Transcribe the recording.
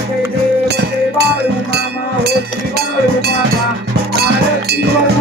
जय देव जय बाळू मामा, हो श्री बाळू मामा, आरती.